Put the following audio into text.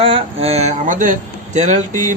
আমাদের চ্যানেলটি।